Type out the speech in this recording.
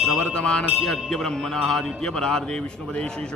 प्रवर्तमानस्य अद्य ब्रह्मणः द्वितीयपरार्धे विष्णुपदे श्री.